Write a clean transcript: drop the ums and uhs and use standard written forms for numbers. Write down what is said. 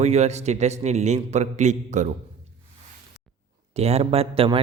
Your સ્ટેટસની link પર click કરો. ત્યારબાદ તમારે.